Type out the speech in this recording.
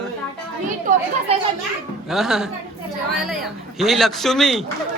मी टोप घासायसाठी. हा. ही लक्ष्मी.